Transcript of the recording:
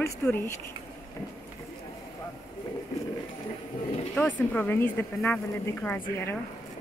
Mulți turiști. Toți sunt proveniți de pe navele de croazieră.